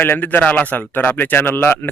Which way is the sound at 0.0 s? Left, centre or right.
Left.